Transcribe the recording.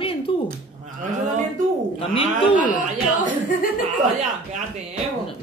También tú. Eso también tú. También tú. Vaya, vaya, espérate.